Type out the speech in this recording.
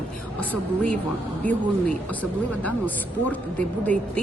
Особливо бігуни, особливо, да, ну, спорт, де буде йти.